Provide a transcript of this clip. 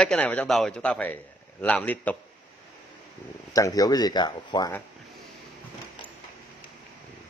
Cái này vào trong đầu chúng ta phải làm liên tục, chẳng thiếu cái gì cả, khóa.